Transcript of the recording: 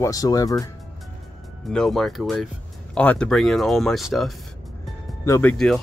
Whatsoever. No microwave. I'll have to bring in all my stuff. No big deal.